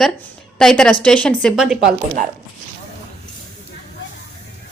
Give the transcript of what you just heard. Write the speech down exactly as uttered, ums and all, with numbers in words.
తదితర స్టేషన్ సిబ్బంది పాల్గొన్నారు.